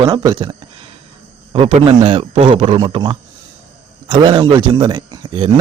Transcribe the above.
போனால் பிரச்சனை. அப்போ பெண் என்ன போக பொருள் மட்டுமா? அதுதானே உங்கள் சிந்தனை. என்ன?